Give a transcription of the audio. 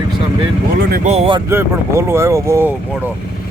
રિક્ષા બેન ભોલુની બહુ વાત જોઈ, પણ ભોલું આવ્યો બહુ મોડો.